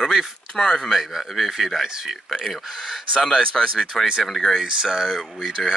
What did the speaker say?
It'll be tomorrow for me, but it'll be a few days for you. But anyway, Sunday's supposed to be 27 degrees, so we do have